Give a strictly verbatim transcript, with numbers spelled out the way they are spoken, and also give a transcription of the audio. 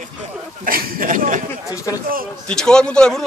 Tyčkovat mu to nebudu.